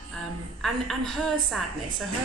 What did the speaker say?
And her sadness, so her